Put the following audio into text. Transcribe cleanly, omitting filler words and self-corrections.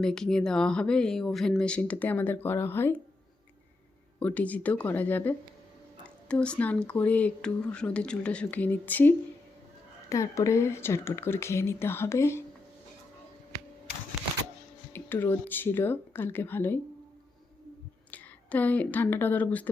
বেকিংয়ে দেওয়া হবে। এই ওভেন মেশিনটাতে আমাদের করা হয়, ওটিজিতেও করা যাবে। তো স্নান করে একটু রোদে চুলটা শুকিয়ে নিচ্ছি, তারপরে চটপট করে খেয়ে নিতে হবে। একটু রোদ ছিল কালকে ভালোই, তাই ঠান্ডাটা ধরো বুঝতে।